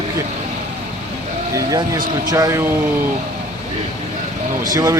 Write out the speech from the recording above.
И я не исключаю, ну, силовые.